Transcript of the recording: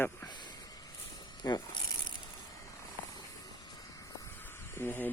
ครับ เป็นให้